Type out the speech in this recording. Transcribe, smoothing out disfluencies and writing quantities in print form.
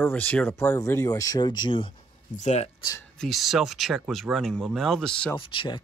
Service here. In a prior video, I showed you that the self-check was running. Well, now the self-check